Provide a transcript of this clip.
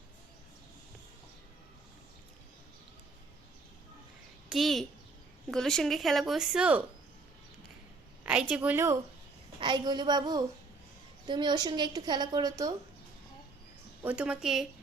কি গোলুর সঙ্গে খেলা করছো? আই যে গোলু, I Golu বাবু, তুমি ওর সঙ্গে একটু খেলা করো তো, ও তোমাকে।